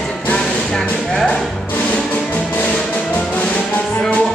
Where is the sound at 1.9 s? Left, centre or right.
Left.